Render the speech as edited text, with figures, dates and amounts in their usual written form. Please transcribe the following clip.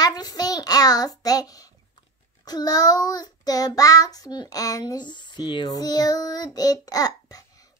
Everything else. They closed the box and sealed it up.